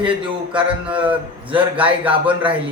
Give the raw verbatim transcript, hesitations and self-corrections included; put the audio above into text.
हे देऊ, कारण अ, जर गाय गाभण राहिली.